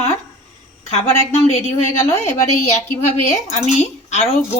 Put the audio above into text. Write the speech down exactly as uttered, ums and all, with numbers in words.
আর খাবার একদম রেডি হয়ে গেল। এবার এই একইভাবে আমি আরও।